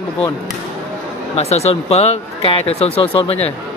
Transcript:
បងប្អូនបាទ007កែទៅ000វិញហើយ។